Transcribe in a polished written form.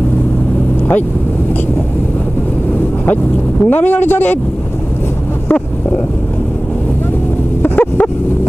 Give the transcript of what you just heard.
はい。はい。波乗りチャリ。